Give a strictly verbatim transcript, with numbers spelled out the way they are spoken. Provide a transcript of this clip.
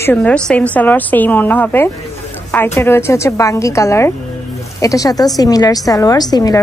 সুন্দর, same salwar same ওড়না হবে। আরেকটা রয়েছে হচ্ছে বাঙ্গি কালার, এটার সাথেও সিমিলার সালোয়ার, সিমিলার।